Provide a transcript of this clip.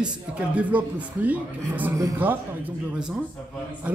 Et qu'elle développe le fruit, qu'elle fasse une belle grappe par exemple de raisin,